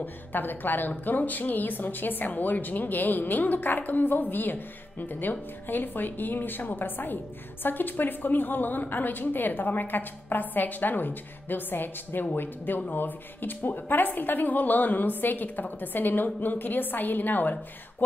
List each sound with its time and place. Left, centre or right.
0.0 s a woman's voice: left